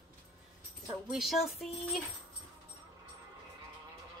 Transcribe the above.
So we shall see.